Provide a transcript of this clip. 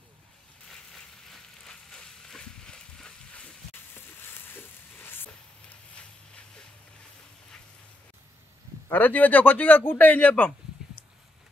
அரைச்சி வச்ச கொச்சிக்காய் கூட்டையும் சேர்ப்போம்.